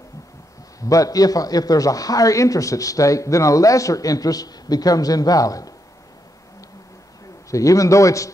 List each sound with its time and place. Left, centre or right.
0.7 s a man's voice: left
7.5 s a man's voice: left